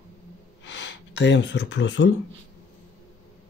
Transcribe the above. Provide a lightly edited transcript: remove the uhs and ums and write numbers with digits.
Tăiem surplusul.